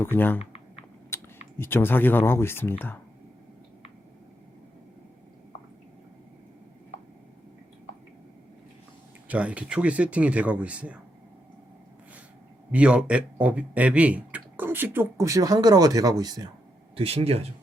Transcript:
그냥 2.4기가로 하고 있습니다. 자, 이렇게 초기 세팅이 돼가고 있어요. 미 앱이 조금씩 조금씩 한글화가 돼가고 있어요. 되게 신기하죠.